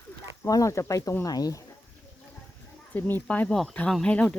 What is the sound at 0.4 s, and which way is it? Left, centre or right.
Speech, left.